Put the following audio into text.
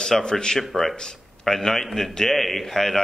Suffered shipwrecks. A night and a day had I.